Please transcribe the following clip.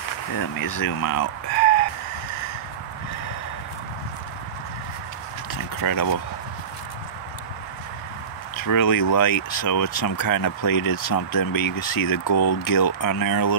Let me zoom out. It's incredible. It's really light, so it's some kind of plated something, but you can see the gold gilt on there a little.